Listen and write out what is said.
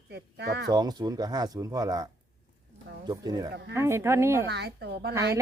79 กับ20กับ50พ่อละ จบที่นี่แหละ ให้เท่านี้ บ่หลายโตบ่หลาย